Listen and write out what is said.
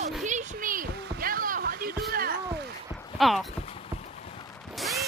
Teach me. Yellow, how do you do that? Oh.